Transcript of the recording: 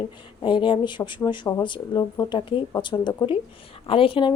এর আমি সবসময় সহজলভ্যটাকেই পছন্দ করি। আর এখানে আমি